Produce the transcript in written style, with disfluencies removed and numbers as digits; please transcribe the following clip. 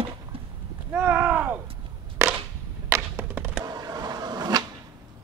No!